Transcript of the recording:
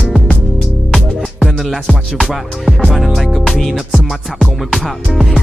Gonna last, watch it rot. Riding like a bean up to my top, going pop.